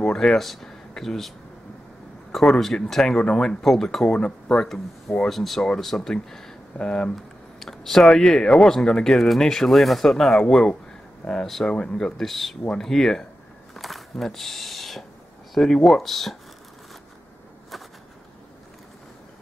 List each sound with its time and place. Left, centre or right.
0.0 s speech: centre
2.3 s speech: centre
3.6 s speech: centre
4.1 s speech: centre
5.3 s speech: centre
6.8 s speech: centre
7.6 s speech: centre
11.7 s speech: centre
12.2 s speech: centre
13.7 s a sound: centre
15.5 s speech: centre